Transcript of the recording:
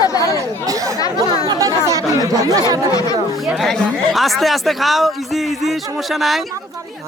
আস্তে আস্তে খাও, ইজি ইজি, সমস্যা নাই।